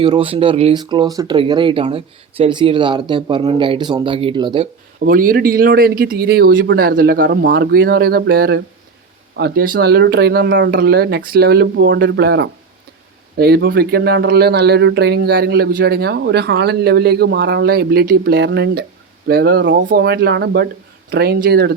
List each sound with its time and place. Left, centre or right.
0.0 s speech: right
5.0 s speech: right